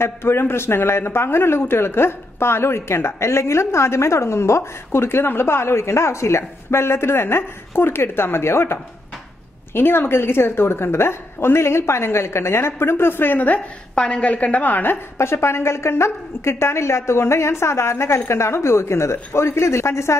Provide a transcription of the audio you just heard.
എപ്പോഴും പ്രശ്നങ്ങളായിരുന്നു. അപ്പൊ അങ്ങനെയുള്ള കുട്ടികൾക്ക് പാൽ ഒഴിക്കേണ്ട. അല്ലെങ്കിലും ആദ്യമേ തുടങ്ങുമ്പോൾ കുറുക്കിൽ നമ്മൾ പാൽ ഒഴിക്കേണ്ട ആവശ്യമില്ല, വെള്ളത്തിൽ തന്നെ കുറുക്കിയെടുത്താൽ മതിയാവും കേട്ടോ. ഇനി നമുക്കിതിലേക്ക് ചേർത്ത് കൊടുക്കേണ്ടത് ഒന്നില്ലെങ്കിൽ പനം കൽക്കണ്ടം. ഞാൻ എപ്പോഴും പ്രിഫർ ചെയ്യുന്നത് പനം കൽക്കണ്ടമാണ്. പക്ഷെ പനം കൽക്കണ്ടം കിട്ടാനില്ലാത്തത് കൊണ്ട് ഞാൻ സാധാരണ കൽക്കണ്ടമാണ് ഉപയോഗിക്കുന്നത്. ഒരിക്കലും ഇതിൽ പഞ്ചസാര